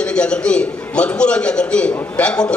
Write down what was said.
क्या करती, मजबूर क्या करती, बैकवर्ड।